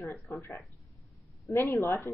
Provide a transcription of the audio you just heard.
Contract. Many life